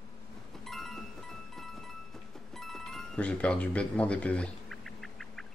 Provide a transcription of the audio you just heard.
Du coup, j'ai perdu bêtement des PV.